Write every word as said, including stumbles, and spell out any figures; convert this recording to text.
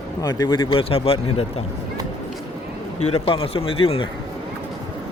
Oh, tiba-tiba sahabat ni datang. You dapat masuk museum ke?